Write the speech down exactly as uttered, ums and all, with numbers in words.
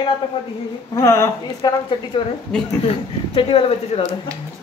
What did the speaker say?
आतंकवादी है ये। हाँ। इसका नाम चड्डी चोर है, चड्डी वाले बच्चे चुराता है।